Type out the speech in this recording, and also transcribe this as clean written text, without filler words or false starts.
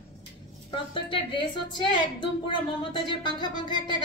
প্রত্যেকটা ড্রেস হচ্ছে একদম পুরো মমতাজের পাংখা পাংখা একটা।